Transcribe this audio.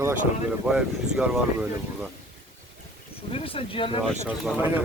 Arkadaşlar böyle bayağı bir rüzgar var böyle burada. Su verirsen ciğerlerine Böyle aşağıdan.